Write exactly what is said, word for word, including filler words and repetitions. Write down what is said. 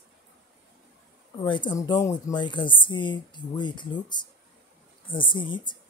All right, I'm done with my, you can see the way it looks. You can see it.